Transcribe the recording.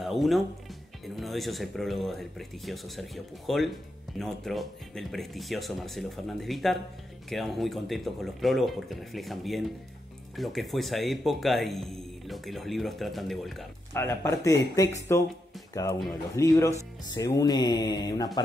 Uno. En uno de ellos el prólogo del prestigioso Sergio Pujol, en otro del prestigioso Marcelo Fernández Bitar. Quedamos muy contentos con los prólogos porque reflejan bien lo que fue esa época y lo que los libros tratan de volcar. A la parte de texto de cada uno de los libros se une una parte